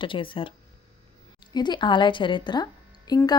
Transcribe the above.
చేశారు. ఇది ఆలయ చరిత్ర. ఇంకా.